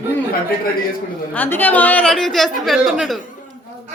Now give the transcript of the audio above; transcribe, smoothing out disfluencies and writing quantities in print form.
Content ready చేసుకుంటుంది. అందుకే మామయ్య రెడీ చేస్తూ పెడుతున్నాడు.